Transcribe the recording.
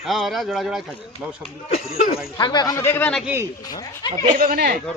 হ্যাঁ, ওরা জোড়া জোড়াই থাকে বাবু, সব দিকটা ঘুরিয়ে সবাই। থাকবে এখনো, দেখবে নাকি? দেখবে ওখানে?